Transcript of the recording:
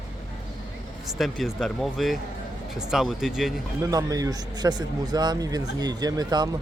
Wstęp jest darmowy przez cały tydzień. My mamy już przesyt muzeami, więc nie idziemy tam.